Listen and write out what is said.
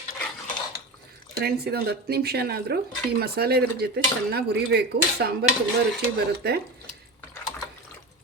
Friends, ಇದೊಂದು 10 ನಿಮಿಷನಾದರೂ ಈ ಮಸಾಲೆ ಇದ್ರ ಜೊತೆ ಚೆನ್ನಾಗಿ ಹುರಿಬೇಕು. ಸಾಂಬಾರು ತುಂಬ ರುಚಿ ಬರುತ್ತೆ.